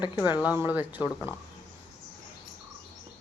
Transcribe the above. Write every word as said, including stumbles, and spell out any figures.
ഇടയ്ക്ക് വെള്ളം നമ്മൾ വെച്ച് കൊടുക്കണം.